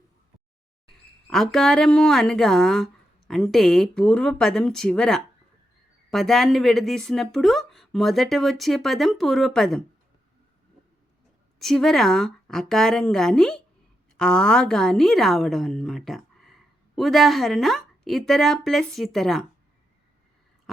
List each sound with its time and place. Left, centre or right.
1.3 s speech: centre
11.6 s a woman's voice: centre